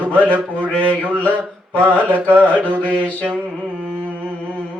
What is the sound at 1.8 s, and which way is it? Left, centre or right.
Mantra, right.